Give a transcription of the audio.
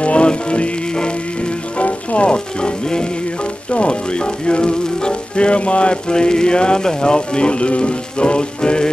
One please talk to me, don't refuse. Hear my plea and help me lose those big.